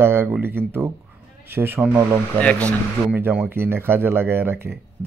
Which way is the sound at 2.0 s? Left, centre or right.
Right.